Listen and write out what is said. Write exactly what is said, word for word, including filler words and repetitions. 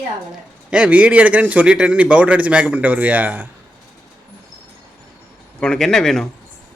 ஆகலை. ஏன் வீடியோ எடுக்கிறேன்னு சொல்லிட்டேன்னு நீ பவுடர் அடித்து மேக்கப் பண்ணிட்டு வருவியா? இப்போ உனக்கு என்ன வேணும்?